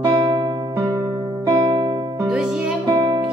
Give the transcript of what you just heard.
Deuxième.